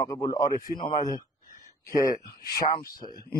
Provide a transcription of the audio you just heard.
العارفین اومده که شمس. این.